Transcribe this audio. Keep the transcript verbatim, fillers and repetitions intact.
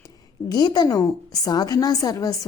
గీతను సాధనా సర్వస్వం.